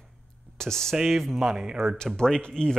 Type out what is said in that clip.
To save money or to break even.